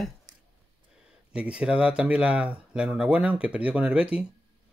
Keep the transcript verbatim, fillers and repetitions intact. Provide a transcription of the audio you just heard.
Le quisiera dar también la, la enhorabuena, aunque perdió con el Betis.